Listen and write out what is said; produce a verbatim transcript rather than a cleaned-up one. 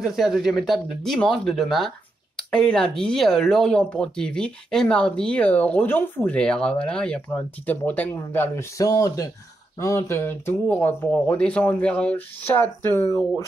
Ça, c'est la deuxième étape de dimanche de demain. Et lundi, euh, Lorient-Pontivy. Et mardi, euh, Redon-Fougères. Voilà, et après une petite Bretagne vers le centre, hein, Tours pour redescendre vers Château.